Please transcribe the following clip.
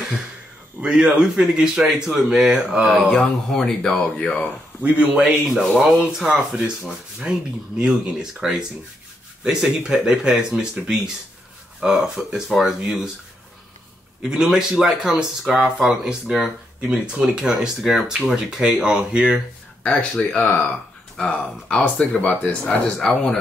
But yeah, we finna get straight to it, man. A young horny dog, y'all. We've been waiting a long time for this one. 90 million is crazy. They said they passed Mr. Beast as far as views. If you're new, make sure you like, comment, subscribe, follow on Instagram. Give me the 20K on Instagram, 200K on here. Actually, I was thinking about this. I want